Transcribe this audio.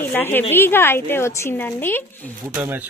ఇలా హెవీగా అయితే వచ్చిందండి. బూటా మ్యాచ్.